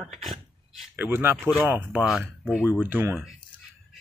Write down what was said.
It was not put off by what we were doing.